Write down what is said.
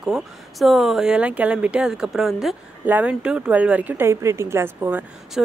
இருக்கும். ஸோ இதெல்லாம் கிளம்பிட்டு அதுக்கப்புறம் வந்து 11 to 12 வரைக்கும் டைப்ரைட்டிங் கிளாஸ் போவேன். ஸோ.